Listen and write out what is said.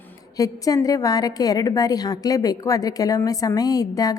ಹೆಚ್ಚಂದರೆ ವಾರಕ್ಕೆ 2 ಬಾರಿ ಹಾಕಲೇಬೇಕು. ಆದರೆ ಕೆಲವೊಮ್ಮೆ ಸಮಯ ಇದ್ದಾಗ.